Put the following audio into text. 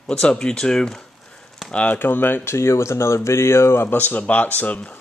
What's up, YouTube? Coming back to you with another video. I busted a box of